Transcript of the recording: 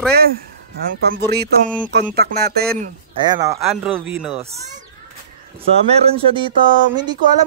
Pre, ang paboritong contact natin. Ayan o, Andrew Venus. So meron siya dito, hindi ko alam.